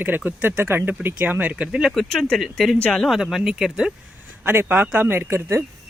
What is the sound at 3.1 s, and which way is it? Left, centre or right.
Speech, centre.